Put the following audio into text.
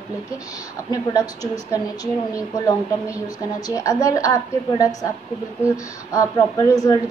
लेके अपने products choose करने चाहिए और उन्हीं को लॉन्ग टर्म में यूज़ करना चाहिए। अगर आपके प्रोडक्ट्स आपको बिल्कुल प्रॉपर रिजल्ट।